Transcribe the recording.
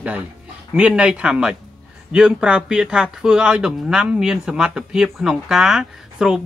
ដីមានន័យថាម៉េច?យើងប្រើពាក្យថាធ្វើឲ្យដំណាំមានសមត្ថភាពក្នុងការស្រូប។